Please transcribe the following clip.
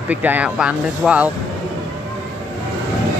Big Day Out band as well.